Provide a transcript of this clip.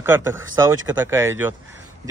На картах вставочка такая идет.